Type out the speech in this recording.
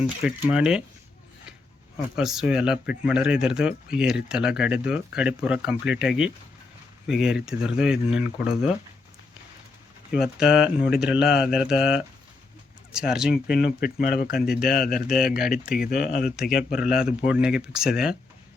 Fit ಮಾಡಿ ವಾಪಸ್ಸು ಎಲ್ಲ ಫಿಟ್ ಮಾಡಿದ್ರೆ ಇದರದ್ದು ಬಗೆಹರಿತಲ್ಲ ಗಾಡಿದು. ಗಾಡಿ ಪೂರ ಕಂಪ್ಲೀಟಾಗಿ ಬಗೆಹರಿತಿದ್ರದ್ದು. ಇದನ್ನೇನು ಕೊಡೋದು. ಇವತ್ತು ನೋಡಿದ್ರಲ್ಲ, ಅದರದ charging pin fit ಮಾಡ್ಬೇಕಂದಿದ್ದೆ. ಅದರದ್ದೇ ಗಾಡಿ ತೆಗೆದು ಅದು ತೆಗಿಯೋಕೆ ಬರಲ್ಲ, ಅದು ಬೋರ್ಡ್ನಾಗೆ ಫಿಕ್ಸ್ ಇದೆ.